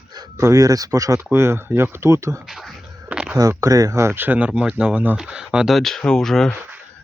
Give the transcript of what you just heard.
Провірити спочатку, як тут крига, чи нормальна вона, а далі вже.